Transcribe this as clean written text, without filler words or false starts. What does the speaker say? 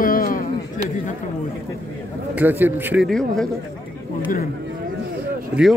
30 مشري اليوم هذا؟ درهم. اليوم.